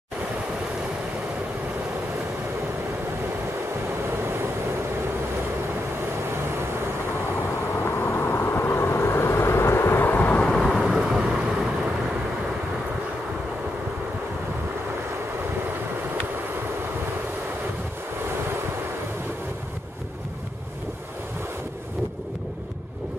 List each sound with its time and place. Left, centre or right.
8.1 s vehicle: left
10.5 s thunder: centre
11.1 s vehicle: centre